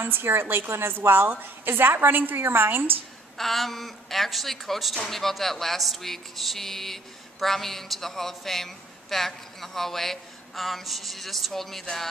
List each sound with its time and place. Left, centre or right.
0.0 s a woman's voice: right
3.3 s speech: centre